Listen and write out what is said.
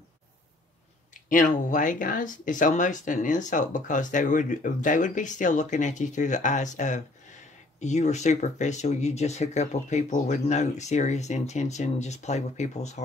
In a way, guys, it's almost an insult because they would be still looking at you through the eyes of you were superficial. You just hook up with people with no serious intention, just play with people's hearts.